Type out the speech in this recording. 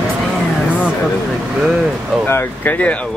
Damn, that motherfuckers look good. Oh. Can I get a